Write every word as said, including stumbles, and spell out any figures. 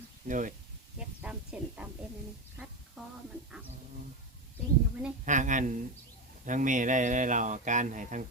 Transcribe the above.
เลย เจ็บตามเส้นตามเอ็นอันนี้คัดคอมันอัก ปิ้งอยู่บ่นี่ หากอันทั้งแม่ได้ได้เราอาการให้ทั้ง